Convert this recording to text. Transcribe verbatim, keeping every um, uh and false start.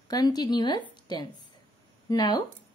Continuous tense. Now.